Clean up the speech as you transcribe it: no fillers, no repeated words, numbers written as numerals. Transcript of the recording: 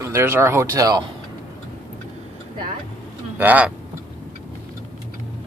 There's our hotel. That? That.